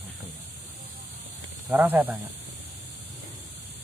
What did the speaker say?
Gitu ya. Sekarang saya tanya.